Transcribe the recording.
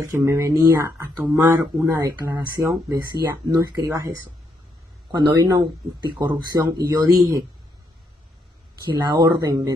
Que me venía a tomar una declaración decía, no escribas eso. Cuando vino anticorrupción y yo dije que la orden